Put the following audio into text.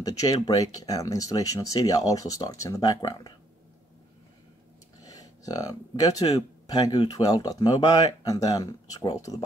The jailbreak and installation of Cydia also starts in the background. So go to pangu12.mobi and then scroll to the